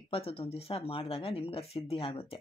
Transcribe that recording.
21 ದಿವಸ ಮಾಡಿದಾಗ ನಿಮ್ಗೆ ಅದು ಸಿದ್ಧಿ ಆಗುತ್ತೆ.